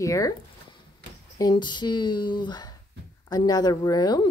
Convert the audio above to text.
Here into another room.